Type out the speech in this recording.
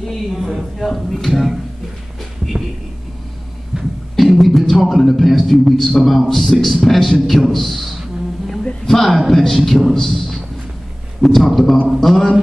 Jesus, help me. Okay. And we've been talking in the past few weeks about 6 passion killers. 5 passion killers. We talked about